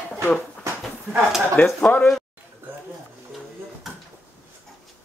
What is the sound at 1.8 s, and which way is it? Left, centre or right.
Speech, left.